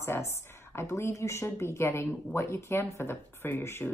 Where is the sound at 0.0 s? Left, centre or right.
Left.